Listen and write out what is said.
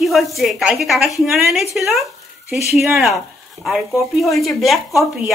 কি হচ্ছে, কালকে কাকা সিঙ্গারা এনেছিল, সেই সিঙ্গারা আর কফি হয়েছে, ব্ল্যাক কফি।